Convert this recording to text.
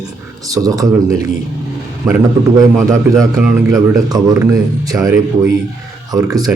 സ്വദഖകൾ നൽകി. മരണപ്പെട്ടുപോയ മാതാപിതാക്കളാണെങ്കിൽ അവരുടെ ഖബറിന് ചാരെ പോയി അവർക്ക്.